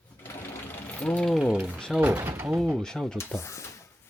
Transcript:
오, 샤워. 오, 샤워 좋다.